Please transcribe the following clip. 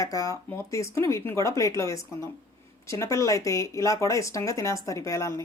మూత తీసుకుని వీటిని కూడా ప్లేట్లో వేసుకుందాం. చిన్నపిల్లలు అయితే ఇలా కూడా ఇష్టంగా తినేస్తారు ఈ పేలాలని.